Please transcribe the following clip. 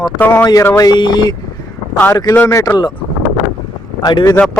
మొత్తం 26 కిలోమీటర్లు అడవి తప్ప.